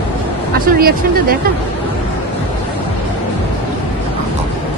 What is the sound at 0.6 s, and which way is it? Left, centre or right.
Speech, right.